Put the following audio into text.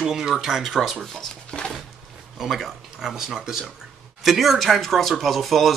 New York Times crossword puzzle. Oh my god, I almost knocked this over. The New York Times crossword puzzle follows